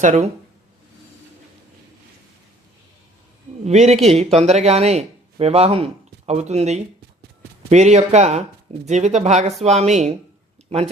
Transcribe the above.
వీరికి తొందరగానే వివాహం అవుతుంది. వీరి యొక్క జీవిత భాగస్వామి మంచి.